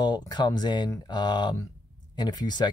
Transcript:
Comes in a few seconds.